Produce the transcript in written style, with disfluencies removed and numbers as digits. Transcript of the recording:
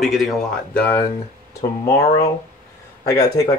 Be getting a lot done tomorrow. I got to take like